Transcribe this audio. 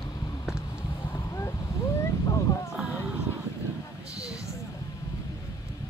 Oh, that's amazing.